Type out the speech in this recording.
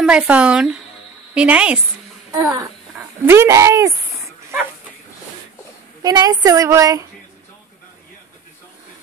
My phone. Be nice. Be nice. Be nice, silly boy.